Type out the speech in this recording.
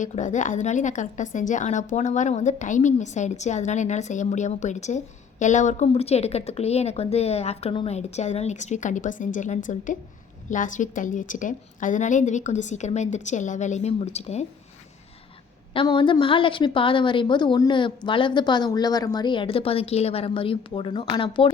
கூடாது. அதனாலே நான் கரெக்டாக செஞ்சேன். ஆனால் போன வாரம் வந்து டைமிங் மிஸ் ஆகிடுச்சு. அதனால என்னால் செய்ய முடியாமல் போயிடுச்சு. எல்லா ஒர்க்கும் முடிச்சு எடுக்கிறதுக்குள்ளேயே எனக்கு வந்து ஆஃப்டர்நூன் ஆகிடுச்சு. அதனால நெக்ஸ்ட் வீக் கண்டிப்பாக செஞ்சிடலான்னு சொல்லிட்டு லாஸ்ட் வீக் தள்ளி வச்சுட்டேன். அதனாலே இந்த வீக் கொஞ்சம் சீக்கிரமாக எழுந்திரிச்சு எல்லா வேலையுமே முடிச்சிட்டேன். நம்ம வந்து மகாலட்சுமி பாதம் வரையும் போது ஒன்று வலது பாதம் உள்ளே வர மாதிரி, இடது பாதம் கீழே வர மாதிரியும் போடணும். ஆனால் போட.